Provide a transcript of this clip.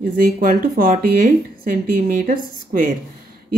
Is equal to 48 centimeters square.